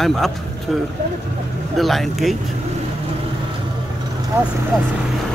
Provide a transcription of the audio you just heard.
Climb up to the Lion Gate.